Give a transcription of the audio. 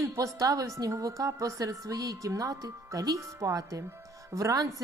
Він поставив сніговика посеред своєї кімнати та ліг спати. Вранці.